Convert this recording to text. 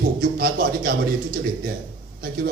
ถูกยุบพรรคก็อธิการบดีทุจริตเนี่ยท่านคิดว่า